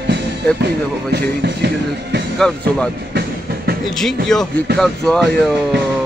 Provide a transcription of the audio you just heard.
E quindi facevo il giglio del calzolaio. Il giglio? Del calzolaio.